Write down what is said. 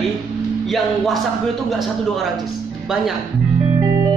Yang WhatsApp gue itu nggak satu dua orang, Cis. Banyak.